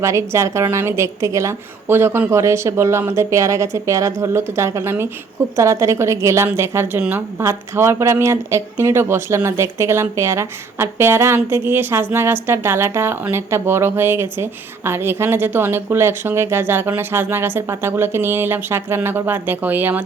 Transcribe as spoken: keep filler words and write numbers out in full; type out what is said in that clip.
বাড়ির, যার কারণে আমি দেখতে গেলাম। ও যখন ঘরে এসে বললো আমাদের পেয়ারা গাছে পেয়ারা ধরলো, তো যার কারণে আমি খুব তাড়াতাড়ি করে গেলাম দেখার জন্য। ভাত খাওয়ার পর আমি আর এক মিনিটও বসলাম না, দেখতে গেলাম পেয়ারা। আর পেয়ারা আনতে গিয়ে সাজনা গাছটার ডালাটা অনেকটা বড় হয়ে গেছে, আর এখানে যেহেতু অনেকগুলো একসঙ্গে গাছ, যার কারণে সাজনা গাছের পাতাগুলোকে নিয়ে নিলাম, শাক রান্না করবো। আর দেখো এই আমাদের।